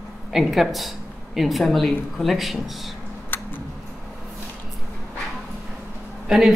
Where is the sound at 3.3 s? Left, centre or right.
Left.